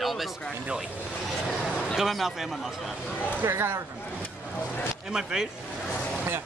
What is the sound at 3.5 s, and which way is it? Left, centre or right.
Speech, right.